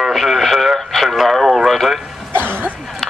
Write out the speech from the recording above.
Of you here who know already.